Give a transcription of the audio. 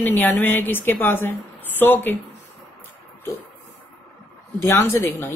99 है किसके पास है, 100 के। तो ध्यान से देखना।